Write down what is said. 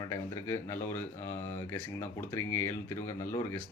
வந்திருக்கு. நல்ல ஒரு கெஸிங் தான் கொடுத்துருக்கீங்க. 720 நல்ல ஒரு கெஸ்.